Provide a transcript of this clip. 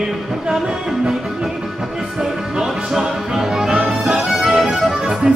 Da mene kje, Smrtno čakam, da zapem.